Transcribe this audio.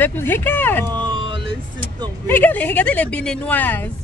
Regarde. Oh, laissez tomber. Regardez, regardez les Béninoises.